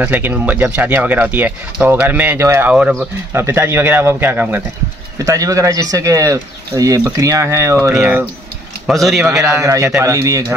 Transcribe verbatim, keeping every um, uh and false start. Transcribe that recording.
लेकिन जब शादियाँ वगैरह होती है तो घर में जो है, और पिताजी वगैरह वो क्या काम करते हैं? पिताजी वगैरह जैसे कि ये बकरियां हैं और मजदूरी वगैरह। पाली हुई है।